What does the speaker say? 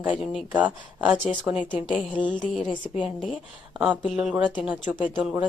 యూనిక్గా చేసుకొని తింటే హెల్దీ రెసిపీ అండి. పిల్లలు కూడా తినొచ్చు, పెద్దోళ్ళు కూడా.